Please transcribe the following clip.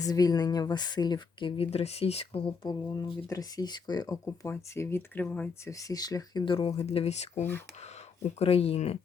Звільнення Василівки від російського полону, від російської окупації. Відкриваються всі шляхи дороги для військових України.